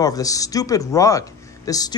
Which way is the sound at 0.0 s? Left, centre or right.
Centre.